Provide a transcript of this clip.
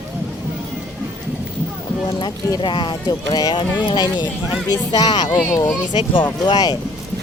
ขบวนนักกีฬาจบแล้วนี่อะไรนี่แฮมพิซซ่า โอ้โห มีไส้กรอกด้วย